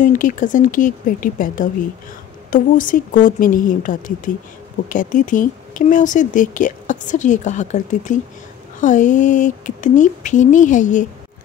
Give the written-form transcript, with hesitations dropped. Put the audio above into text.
इनकी कज़न की एक बेटी पैदा हुई तो वो उसे गोद में नहीं उठाती थी। वो कहती थी कि मैं उसे देख के अक्सर ये कहा करती थी, हाय कितनी फीनी है ये।